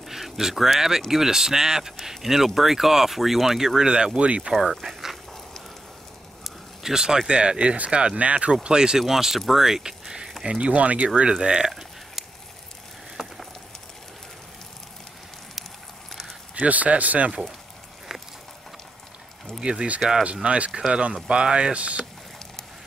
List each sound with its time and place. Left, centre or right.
0.1 s speech: centre; by 4.5 s right
4.5 s speech: centre
6.4 s speech: centre; by 11.1 s right
11.3 s speech: centre
13.2 s a sound: centre
16.5 s speech: right
19.6 s speech: centre